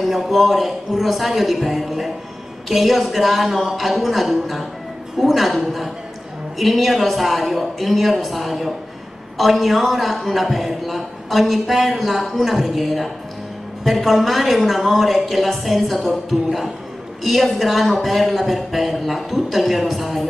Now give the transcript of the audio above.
Mio cuore un rosario di perle che io sgrano ad una ad una, una ad una. Il mio rosario, il mio rosario, ogni ora una perla, ogni perla una preghiera. Per colmare un amore che l'assenza tortura, io sgrano perla per perla tutto il mio rosario.